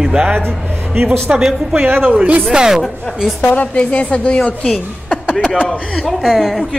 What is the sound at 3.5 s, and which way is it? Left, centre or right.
A woman's voice, left.